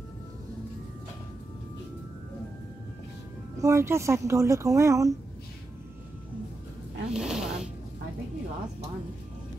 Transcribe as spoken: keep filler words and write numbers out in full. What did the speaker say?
Well, I guess I can go look around. I don't know. I, I think he lost one.